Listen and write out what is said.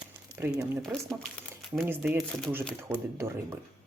Приємний присмак. Мені здається, дуже підходить до риби.